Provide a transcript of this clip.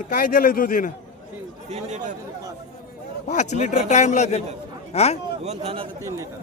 काय दिलंय दूध हिनं? 3 लिटर. 5 लिटर टाइमला दिलं हा. दोन थानाचं 3 लिटर.